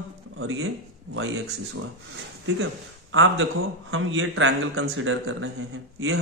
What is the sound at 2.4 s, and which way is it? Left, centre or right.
A man's voice, right.